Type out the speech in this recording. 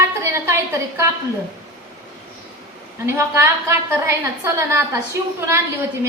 कात्रीनं काहीतरी कापलं आणि हो का कातर आहे ना, चला ना आता शिवटून आणली होती मी.